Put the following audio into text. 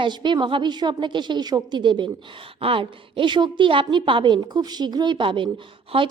আসবে, মহাবিশ্ব আপনাকে সেই শক্তি দেবেন। আর এই শক্তি আপনি পাবেন, খুব শীঘ্রই পাবেন। হয়তো।